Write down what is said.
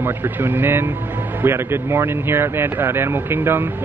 Much for tuning in. We had a good morning here at Animal Kingdom.